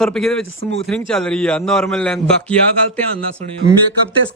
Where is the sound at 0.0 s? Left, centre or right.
Centre.